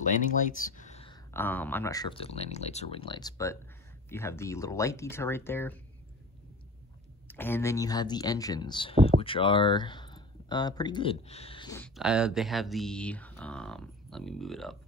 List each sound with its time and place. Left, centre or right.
0.0 s speech: left
1.3 s speech: centre
7.2 s speech: centre